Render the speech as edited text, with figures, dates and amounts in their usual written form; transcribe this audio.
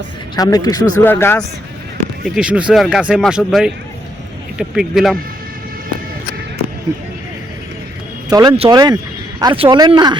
সামনে কৃষ্ণচূড়ার গাছ, এই কৃষ্ণচূড়ার গাছে মাসুদ ভাই একটা পিক দিলাম। চলেন চলেন, আর চলেন না।